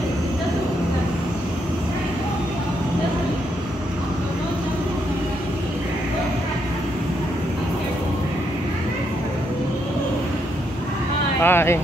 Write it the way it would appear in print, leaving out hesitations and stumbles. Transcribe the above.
Hi.